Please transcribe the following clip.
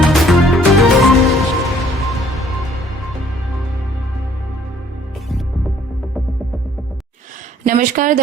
નમસ્કાર.